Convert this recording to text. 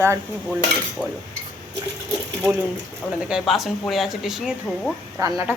আর কি বলবো বলো, বলুন আপনাদের কাছে। বাসন পড়ে আছে ড্রেসিংয়ে, ধোবো, রান্নাটা।